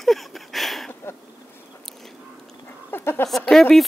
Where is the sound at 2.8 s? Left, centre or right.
Left.